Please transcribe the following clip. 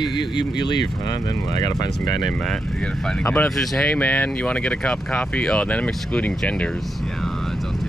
You leave, huh? Then I gotta find some guy named Matt. You gotta find a How about if it's, hey man, you want to get a cup of coffee? Oh, then I'm excluding genders. Yeah, don't do